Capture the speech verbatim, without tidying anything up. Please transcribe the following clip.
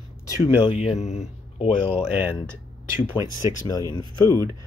two million oil and two point six million food.